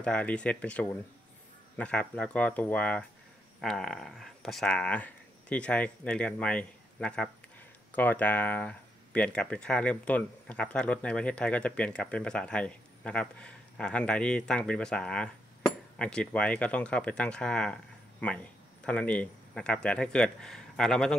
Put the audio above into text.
จะรีเซ็ตเป็น0นะครับ แล้วก็ตัว ภาษาที่ใช้ในเรือนไมล์นะครับ ก็จะเปลี่ยนกลับเป็นค่าเริ่มต้นนะครับ ถ้ารถในประเทศไทยก็จะเปลี่ยนกลับเป็นภาษาไทยนะครับท่านใดที่ตั้งเป็นภาษา อังกฤษไว้ก็ต้องเข้าไปตั้งค่าใหม่เท่านั้นเองนะครับ แต่ถ้าเกิดเราไม่ต้อง